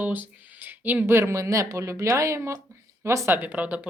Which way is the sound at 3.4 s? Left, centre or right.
Right.